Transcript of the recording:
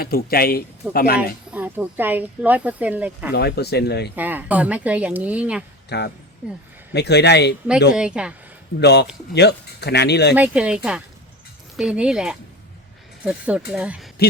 ถูกใจประมาณไหน ถูกใจ100%เลยค่ะ 100%เลย ค่ะก่อนไม่เคยอย่างนี้ไง ครับ ไม่เคยได้ ไม่เคยค่ะ ดอกเยอะขนาดนี้เลย ไม่เคยค่ะ ปีนี้แหละ สุดๆเลย พี่